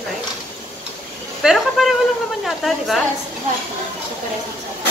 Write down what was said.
Right? Pero kapareho lang naman yata, di ba? Sa happy. So, parehas lang sa.